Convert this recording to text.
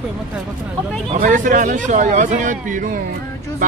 آقا یه سری الان شایعات میاد بیرون.